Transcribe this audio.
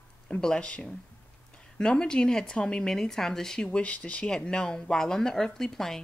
Bless you. Norma Jean had told me many times that she wished that she had known while on the earthly plane.